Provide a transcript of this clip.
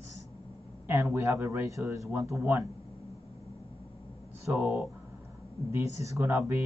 and we have a ratio that is 1 to 1. So this is gonna be